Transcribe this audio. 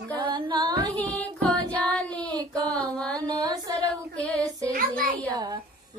नाही खोजानी कवन सरऊ के से दिया।